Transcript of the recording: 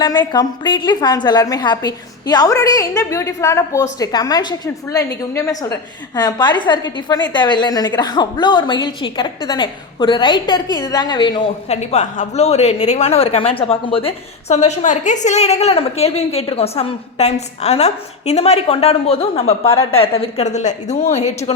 எல்லாமே completely fans எல்லாருமே happy. அவருடைய இந்த பியூட்டிஃபுல்லான post comment section ஃபுல்லாக இன்றைக்கி உண்மையுமே சொல்கிறேன், பாரி சாருக்கு டிஃபனே தேவையில்லைன்னு நினைக்கிறேன். அவ்வளோ ஒரு மகிழ்ச்சி. கரெக்டு தானே? ஒரு ரைட்டருக்கு இதுதாங்க வேணும். கண்டிப்பாக அவ்வளோ ஒரு நிறைவான ஒரு கமெண்ட்ஸை பார்க்கும்போது சந்தோஷமாக இருக்குது. சில இடங்களில் நம்ம கேள்வியும் கேட்டிருக்கோம் சம் டைம்ஸ். ஆனால் இந்த மாதிரி கொண்டாடும் போதும் நம்ம பாராட்ட தவிர்க்கிறது இல்லை, இதுவும் ஏற்றுக்கணும்.